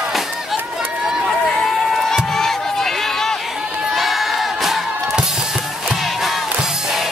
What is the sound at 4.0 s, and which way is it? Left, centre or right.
Crowd, centre.